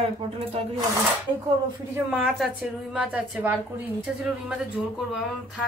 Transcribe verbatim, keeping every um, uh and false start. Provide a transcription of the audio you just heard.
পটলের তরকারি হবে। এই করবো, ফ্রিজে মাছ আছে, রুই মাছ আছে, বার করি। ইচ্ছা ছিল রুই মাছের ঝোল করবো, আমার থাক।